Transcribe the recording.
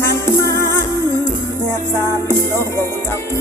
หันมันแทบสั่นโอ้ขอบคุณครับ